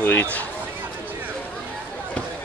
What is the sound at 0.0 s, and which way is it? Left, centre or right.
Speech, left.